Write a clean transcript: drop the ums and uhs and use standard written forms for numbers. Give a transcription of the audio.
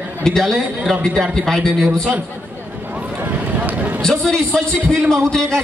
विद्यालय र विद्यार्थी भाइ बहिनीहरू छन्। जसरी शैक्षिक फिल्डमा उत्रेका।